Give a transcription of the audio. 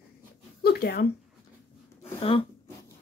Look down. Huh?